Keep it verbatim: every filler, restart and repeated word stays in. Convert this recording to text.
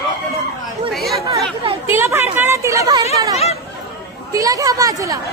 तिला बाहेर काढा, तिला बाहेर काढा, तिला घ्या बाजूला.